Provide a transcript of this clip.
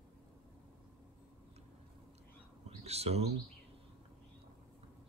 Like so.